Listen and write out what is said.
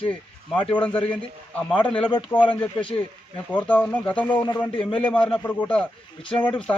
మాట ఇవ్వడం జరిగింది. ఆ మాట నిలబెట్టుకోవాలని చెప్పేసి మేము కోరుతా ఉన్నాం. గతంలో ఉన్నటువంటి ఎమ్మెల్యే మారినప్పుడు కూడా ఇచ్చినటువంటి.